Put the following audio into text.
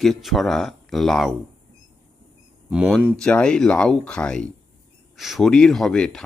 ছড়া লাউ। মন চাই লাউ খাই, শরীর হবে।